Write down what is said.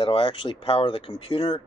That'll actually power the computer.